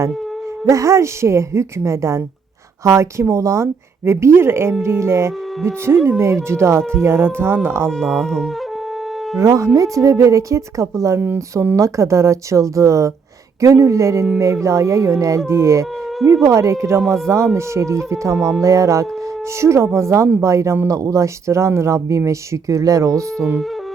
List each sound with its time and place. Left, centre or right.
0.6 s a woman's voice: right
7.9 s speech: centre
9.4 s speech: right
17.0 s speech: centre
17.2 s speech: right